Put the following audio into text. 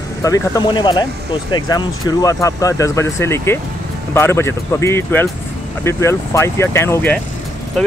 तो अभी ख़त्म होने वाला है। तो उसका एग्ज़ाम शुरू हुआ था आपका 10 बजे से लेके 12 बजे तक। तो अभी 12:05 या 10 हो गया है। तो अभी।